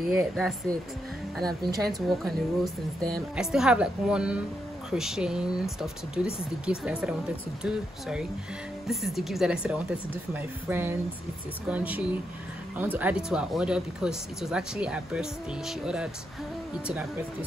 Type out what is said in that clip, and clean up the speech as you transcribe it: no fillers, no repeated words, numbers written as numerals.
Yeah, that's it. And I've been trying to work on the roll since then. I still have like one crocheting stuff to do. This is the gift that I said I wanted to do. Sorry, this is the gift that I said I wanted to do for my friends. It's a scrunchie. I want to add it to our order because it was actually her birthday. She ordered it on her birthday.